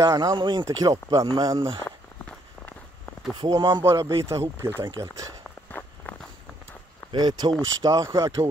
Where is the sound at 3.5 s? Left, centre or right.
Right.